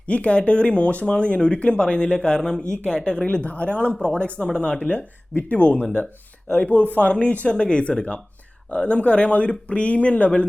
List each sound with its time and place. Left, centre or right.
0.1 s speech: left